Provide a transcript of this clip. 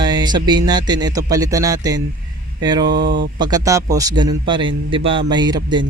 Sabihin natin, ito palitan natin, pero pagkatapos ganun pa rin, 'di ba? Mahirap din.